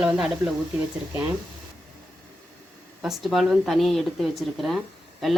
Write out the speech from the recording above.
வந்து அடுப்பில் ஊற்றி வச்சுருக்கேன். ஃபஸ்ட்டு பால் வந்து தனியாக எடுத்து வச்சுருக்கிறேன். வெள்ளை.